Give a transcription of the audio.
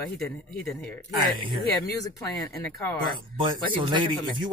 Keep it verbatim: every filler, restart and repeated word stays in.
He didn't. He didn't hear it. He had, he I didn't hear it. had music playing in the car. But, but, so but he was looking for me. lady, if you.